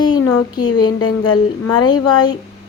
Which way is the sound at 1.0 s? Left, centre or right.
Left.